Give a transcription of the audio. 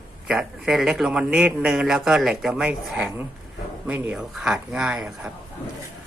จะเส้นเล็กลงมานิดนึงแล้วก็เหล็กจะไม่แข็ง ไม่เหนียวขาดง่ายครับ